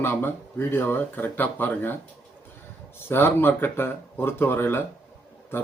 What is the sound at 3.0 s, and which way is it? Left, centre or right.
Speech, left.